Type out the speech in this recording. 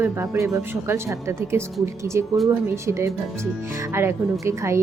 বাপরে বাপ, সকাল 7টা থেকে স্কুল, কী যে করবো আমি সেটাই ভাবছি। আর এখন ওকে খাইয়ে।